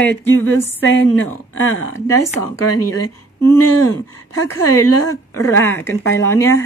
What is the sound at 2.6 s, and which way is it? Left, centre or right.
Speech, left.